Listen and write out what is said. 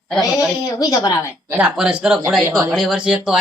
અરે હુઈ જા બરાબર. એલા પરસ કરો ભોળા, એક તો ઘણી વર્ષે એક તો.